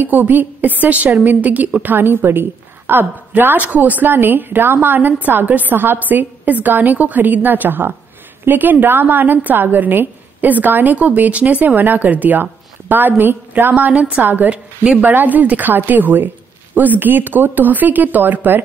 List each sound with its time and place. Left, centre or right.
0.0 s a woman's voice: right